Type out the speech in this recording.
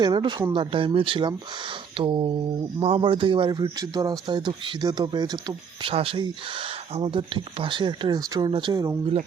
একটু সন্ধ্যার টাইমে ছিলাম। তো মা বাড়ি থেকে বাড়ি ফিরছি, তো রাস্তায় তো খিদে তো পেয়েছে। তো পাশেই আমাদের ঠিক পাশে একটা রেস্টুরেন্ট আছে, রঙ্গিলা।